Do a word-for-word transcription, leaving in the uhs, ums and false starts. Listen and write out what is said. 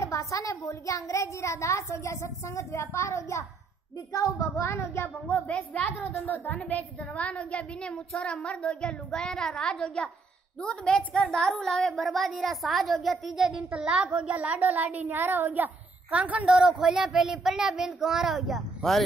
भाषा ने भूल गया, अंग्रेजी रा दास हो गया, सत्संगत व्यापार हो गया, बिकाऊ भगवान हो गया, भंगो बेच ब्याज रो धंधो, धन बेच धनवान हो गया, बिने मुछोरा मर्द हो गया, लुगाया रा राज हो गया, दूध बेच कर दारू लावे, बर्बादी रा साज हो गया, तीजे दिन तलाक हो गया, लाडो लाडी न्यारा हो गया, कांखन डोरो खोलिया पहली परण्या बिंद कुंवारा हो गया।